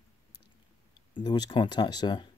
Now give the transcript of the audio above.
Those contacts are